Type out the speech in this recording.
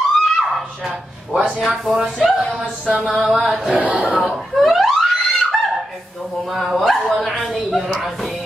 يشاء. وسع كرسيه السماوات والأرض حفظهما وهو العلي العظيم.